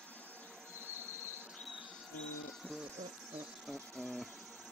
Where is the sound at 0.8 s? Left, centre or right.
Right.